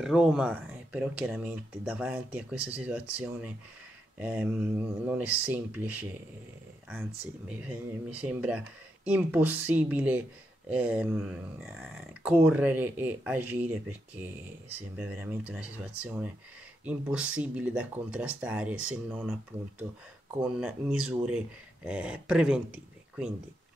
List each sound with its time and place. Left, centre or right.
0.0 s speech: centre
19.5 s speech: right
20.3 s speech: centre